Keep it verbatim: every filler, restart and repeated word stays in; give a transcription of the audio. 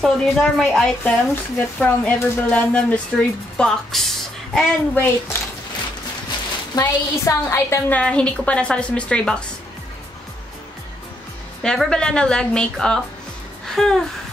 So these are my items got from Ever Bilena Mystery Box. And wait, may isang item na hindi ko pa nasali sa mystery box. The Ever Bilena leg makeup.